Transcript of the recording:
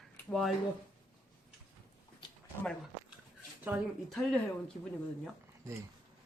와, 이거 정말 이거 제가 지금 이탈리아에 온 기분이거든요. 네.